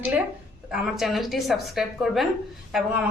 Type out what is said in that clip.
আমার চ্যানেলটি সাবস্ক্রাইব করবেন এবং আমার।